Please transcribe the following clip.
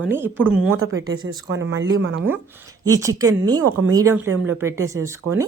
ఇప్పుడు మూత పెట్టేసేసుకొని మళ్ళీ మనము ఈ చికెన్ని ఒక మీడియం ఫ్లేమ్లో పెట్టేసేసుకొని.